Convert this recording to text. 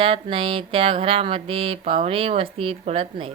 जात नाही, त्या घरामध्ये पाहुणे वस्तीत पडत नाही.